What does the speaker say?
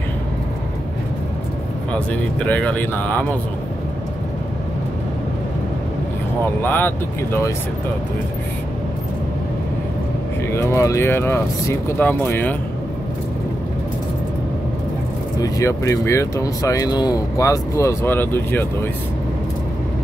Fazendo entrega ali na Amazon. Enrolado que dói, você tá doido. Chegamos ali, era 5 da manhã do dia primeiro, estamos saindo quase 2 horas do dia 2.